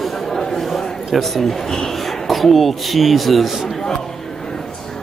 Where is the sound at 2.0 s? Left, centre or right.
Centre.